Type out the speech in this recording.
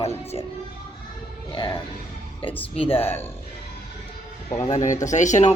Lods yan. Yan. Let's pedal. Napakaganda nito. Sa issue ng